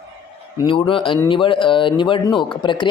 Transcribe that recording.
निवडणूक प्रक्रिया.